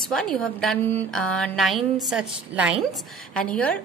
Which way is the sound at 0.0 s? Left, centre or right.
Centre.